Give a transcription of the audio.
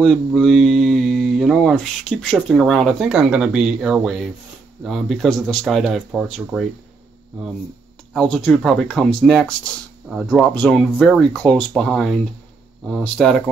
You know, I keep shifting around. I think I'm going to be Airwave because of the skydive parts are great. Altitude probably comes next. Dropzone very close behind. Static